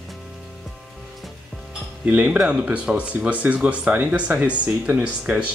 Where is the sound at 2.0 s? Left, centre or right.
Centre.